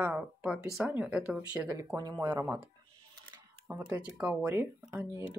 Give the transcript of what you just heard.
По описанию это вообще далеко не мой аромат. Вот эти Каори, они идут.